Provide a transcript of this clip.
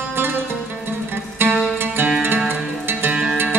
(no speech)